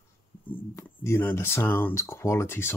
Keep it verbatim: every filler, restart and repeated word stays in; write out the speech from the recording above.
You know, the sounds, quality.